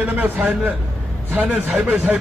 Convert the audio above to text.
사는 삶을.